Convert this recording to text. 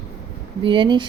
বিরিয়ানির।